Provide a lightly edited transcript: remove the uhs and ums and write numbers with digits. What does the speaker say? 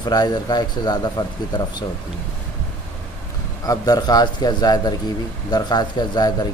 इनफरादी दरख्वास्त एक से ज़्यादा फ़र्द की तरफ से होती है। अब दरख्वास्त के अज्ज़ाए तरकीबी। दरख्वास्त के अज्ज़ाए।